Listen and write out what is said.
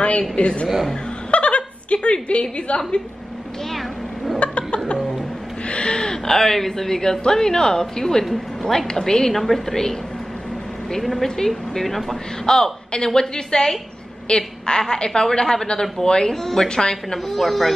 Is scary baby zombie. Yeah. You're a weirdo. All right, mis amigos, let me know if you would like a baby number 3. Baby number 3? Baby number 4? Oh, and then what did you say? If I were to have another boy, we're trying for number 4 for a